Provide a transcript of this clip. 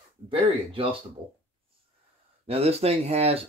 Very adjustable. Now this thing has